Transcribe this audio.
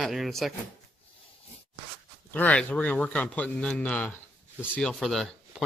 Here in a second. Alright, so we're going to work on putting in the seal for the